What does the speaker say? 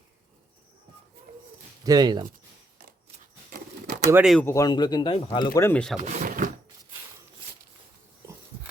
ঢেলে নিলাম। এবারে এই উপকরণগুলো কিন্তু আমি ভালো করে মেশাবো।